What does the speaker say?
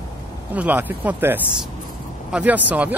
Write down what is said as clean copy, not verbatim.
Vamos lá, o que acontece? Aviação.